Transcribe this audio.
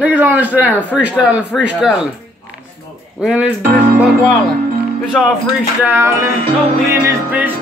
Niggas don't understand. Freestyling, freestyling. We in this bitch buck wildin'. Bitch all freestyling. We in this bitch.